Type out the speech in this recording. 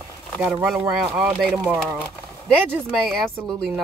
Gotta run around all day tomorrow. That just made absolutely no